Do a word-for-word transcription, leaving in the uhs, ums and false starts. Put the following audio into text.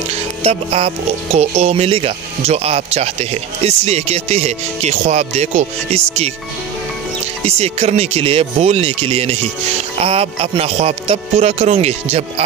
तब आपको वो मिलेगा जो आप चाहते हैं। इसलिए कहते हैं कि ख्वाब देखो, इसकी इसे करने के लिए, बोलने के लिए नहीं। आप अपना ख्वाब तब पूरा करोगे जब।